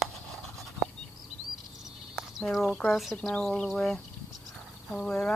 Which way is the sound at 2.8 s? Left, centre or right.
Centre.